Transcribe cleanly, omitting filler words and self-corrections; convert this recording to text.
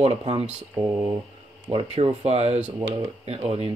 Water pumps or water purifiers or the